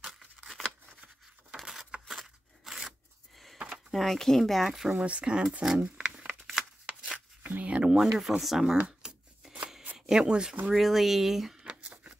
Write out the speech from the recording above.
Now, I came back from Wisconsin. I had a wonderful summer. It was really